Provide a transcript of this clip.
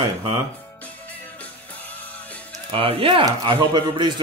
Huh? Yeah, I hope everybody's